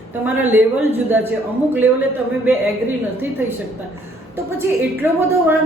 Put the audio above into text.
તમારા લેવલ જુદા છે, અમુક લેવલે તમે બે એગ્રી નથી થઈ શકતા, તો પછી એટલો બધો વાંધો.